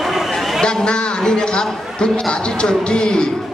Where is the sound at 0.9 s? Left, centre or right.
Left.